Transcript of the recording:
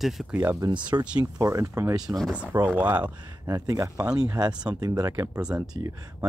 Scientifically, I've been searching for information on this for a while, and I think I finally have something that I can present to you. My